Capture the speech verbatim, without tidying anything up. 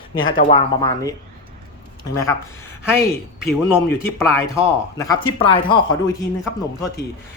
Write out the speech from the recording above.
เนี่ยฮะจะวางประมาณนี้ เห็นไหมครับ ให้ผิวนมอยู่ที่ปลายท่อนะครับ ที่ปลายท่อขอดูอีกทีนึงครับหนุ่มโทษที